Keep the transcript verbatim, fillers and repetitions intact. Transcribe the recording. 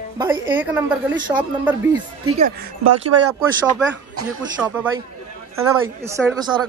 भाई, एक नंबर गली, शॉप नंबर बीस, ठीक है। बाकी भाई आपको शॉप है, ये कुछ शॉप है भाई, है ना भाई। इस साइड पे सारा।